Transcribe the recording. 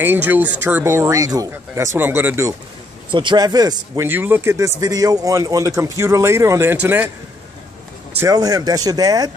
Angel's Turbo Regal. That's what I'm going to do. So Travis, when you look at this video on the computer later, on the internet, tell him that's your dad.